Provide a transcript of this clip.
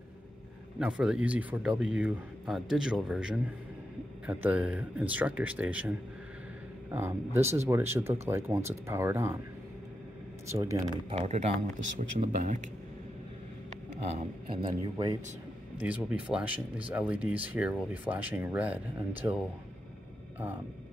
Now for the EZ4W digital version at the instructor station, this is what it should look like once it's powered on. So again, we powered it on with the switch in the back, and then you wait. These will be flashing, these LEDs here will be flashing red until